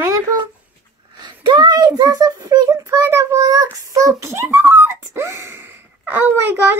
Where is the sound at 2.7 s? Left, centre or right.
Right.